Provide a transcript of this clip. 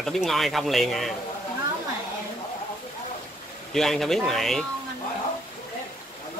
Tao biết ngon hay không liền à. Ngon mà. Chưa ăn sao biết mày. Ngon anh.